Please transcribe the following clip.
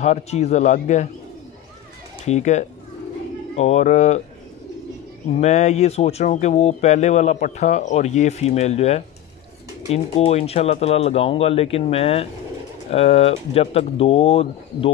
हर चीज़ अलग है, ठीक है। और मैं ये सोच रहा हूँ कि वो पहले वाला पट्ठा और ये फ़ीमेल जो है इनको इंशाअल्लाह ताला लगाऊंगा, लेकिन मैं जब तक दो